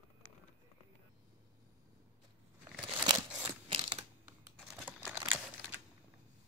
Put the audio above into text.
(no speech)